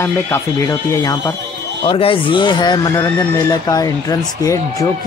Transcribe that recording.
Time में काफ़ी भीड़ होती है यहाँ पर। और गाइज ये है मनोरंजन मेले का एंट्रेंस गेट, जो कि।